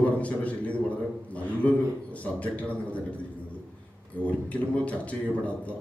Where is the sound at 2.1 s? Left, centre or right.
Left.